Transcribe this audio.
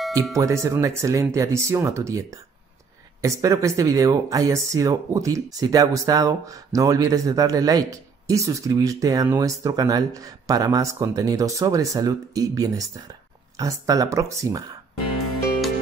Y puede ser una excelente adición a tu dieta. Espero que este video haya sido útil. Si te ha gustado, no olvides de darle like y suscribirte a nuestro canal para más contenido sobre salud y bienestar. Hasta la próxima.